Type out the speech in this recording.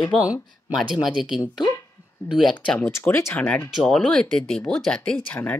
এবং মাঝে মাঝে কিন্তু 2-1 চামচ করে ছানার জলও এতে দেবো, যাতে ছানার